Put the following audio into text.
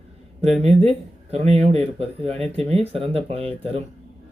பிறர் மீது கருணையோடு இருப்பது, இது அனைத்துமே சிறந்த பலன்களை தரும்.